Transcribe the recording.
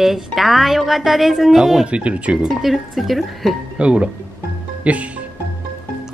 でした。よかったですね。顎についてるチューブ。ついてるついてる。ほら。よし。